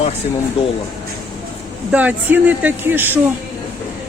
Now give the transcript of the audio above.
Максимум доллар. Да, ціни такі, що.